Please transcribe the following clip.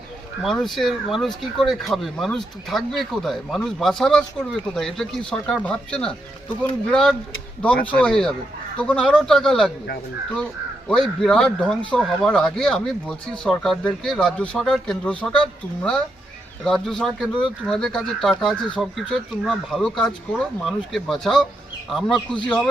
মানুষ কি করে খাবে, মানুষ থাকবে কোথায়, মানুষ বাসাবাস করবে কোথায়, এটা কি সরকার ভাবছে না? তখন বিরাট ধ্বংস হয়ে যাবে, তখন আরও টাকা লাগবে। তো ওই বিরাট ধ্বংস হবার আগে আমি বলছি সরকারদেরকে, রাজ্য সরকার, কেন্দ্র সরকার, তোমরা রাজ্য সরকার, কেন্দ্র সরকার, তোমাদের কাছে টাকা আছে, সব কিছু, তোমরা ভালো কাজ করো, মানুষকে বাঁচাও, আমরা খুশি হবে।